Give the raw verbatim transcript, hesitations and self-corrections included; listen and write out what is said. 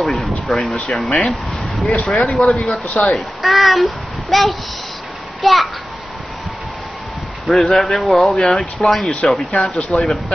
Television screen, this young man. Yes, Rowdy, what have you got to say? Um, that. Is that, well, you know, explain yourself. You can't just leave it at that.